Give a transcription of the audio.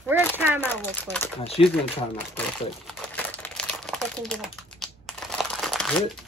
We're going to try them out real quick. She's going to try them out real quick. I can get them. What?